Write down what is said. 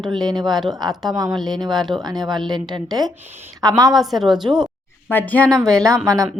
లేనివారు, అత్తమామలు లేనివారు అనేవాళ్ళు ఏంటంటే అమావాస్య రోజు మధ్యాహ్నం వేళ మనం